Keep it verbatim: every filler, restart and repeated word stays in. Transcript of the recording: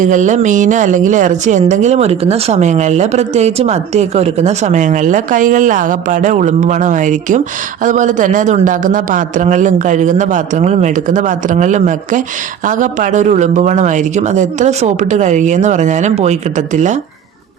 വീടുകളിൽ മീൻ അല്ലെങ്കിൽ ഇറച്ചി എന്തെങ്കിലും ഒരുക്കുന്ന സമയങ്ങളിൽ, പ്രത്യേകിച്ച് മത്തിയൊക്കെ ഒരുക്കുന്ന സമയങ്ങളിൽ കൈകളിൽ ആകപ്പാടെ ഉളുമ്പ് മണമായിരിക്കും. അതുപോലെ തന്നെ അത് ഉണ്ടാക്കുന്ന പാത്രങ്ങളിലും കഴുകുന്ന പാത്രങ്ങളിലും എടുക്കുന്ന പാത്രങ്ങളിലുമൊക്കെ ആകപ്പാടെ ഒരു ഉളുമ്പ് മണമായിരിക്കും. അത് എത്ര സോപ്പിട്ട് കഴുകിയെന്ന് പറഞ്ഞാലും പോയി കിട്ടത്തില്ല.